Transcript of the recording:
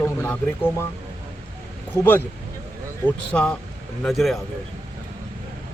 નાગરિકોમાં ખૂબ જ ઉત્સાહ નજરે આવ્યો છે.